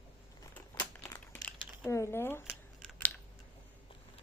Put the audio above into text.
Böyle.